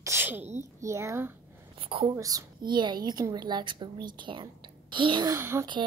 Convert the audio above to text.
Okay, yeah, of course. Yeah, you can relax, but we can't. Yeah, okay.